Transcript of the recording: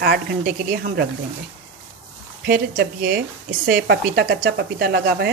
8 घंटे के लिए हम रख देंगे। फिर जब ये इससे पपीता, कच्चा पपीता लगा हुआ है।